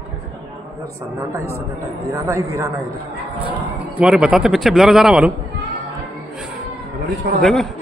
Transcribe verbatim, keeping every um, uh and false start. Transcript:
इधर सन्नाटा ही सन्नाटा, वीराना ही वीराना इधर। तुम्हारे बताते पीछे ब्लर जा रहा मालूम। देखो।